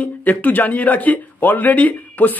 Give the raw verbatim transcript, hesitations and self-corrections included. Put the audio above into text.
একটু জানিয়ে রাখি, অলরেডি।